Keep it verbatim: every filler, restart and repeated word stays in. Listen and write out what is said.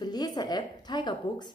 Lese-App Tiger Books.